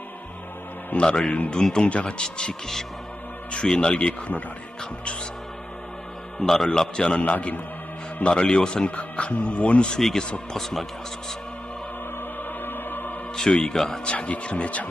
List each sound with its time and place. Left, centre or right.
0.9 s speech: left
1.5 s speech: centre
1.9 s speech: left
2.1 s speech: centre
3.5 s speech: left
6.4 s speech: centre
6.7 s speech: left
7.2 s speech: left
8.2 s speech: left
10.5 s speech: centre
12.6 s opera: left
13.5 s speech: left
14.0 s speech: left